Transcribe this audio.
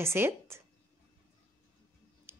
كاسات.